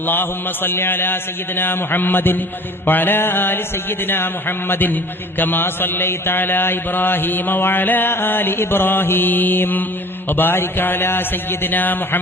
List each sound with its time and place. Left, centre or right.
0.0 s mantra: left